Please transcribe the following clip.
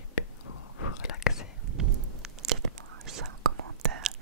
Vous vous relaxer. Dites-moi ça en commentaire.